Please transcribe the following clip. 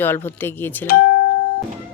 জল ভরতে গিয়েছিলাম।